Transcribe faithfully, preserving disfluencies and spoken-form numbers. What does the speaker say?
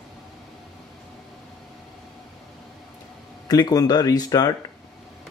Click on the restart.